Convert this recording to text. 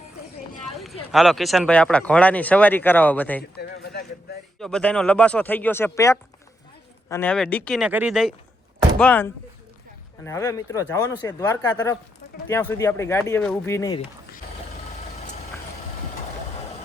હાલો કિશનભાઈ, આપણા ઘોડાની સવારી કરાવો બધાય. જો બધાનો લબાસો થઈ ગયો છે પેક અને હવે ડિક્કીને કરી દઈ બંધ. અને હવે મિત્રો જવાનું છે દ્વારકા તરફ. ત્યાં સુધી આપણી ગાડી હવે ઊભી નહીં રહે.